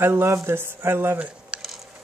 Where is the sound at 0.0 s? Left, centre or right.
Right.